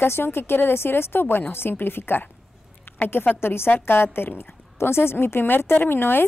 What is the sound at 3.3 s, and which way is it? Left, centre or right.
A woman's voice, left.